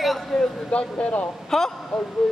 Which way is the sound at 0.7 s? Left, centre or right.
Left.